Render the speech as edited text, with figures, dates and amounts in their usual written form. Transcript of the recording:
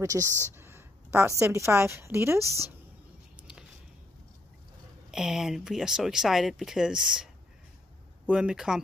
Which is about 75 liters. And we are so excited because vermicomp.